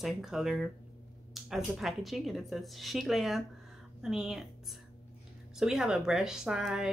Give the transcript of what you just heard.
Same color as the packaging, and it says SheGlam on it. So we have a brush size.